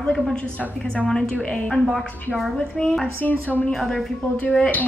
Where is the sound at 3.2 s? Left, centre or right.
Left.